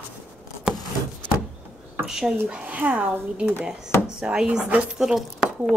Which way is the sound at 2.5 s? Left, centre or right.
Right.